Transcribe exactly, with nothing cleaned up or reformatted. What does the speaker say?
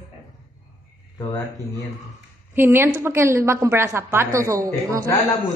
Te voy a dar quinientos. quinientos porque les va a comprar zapatos o Te no sé. La.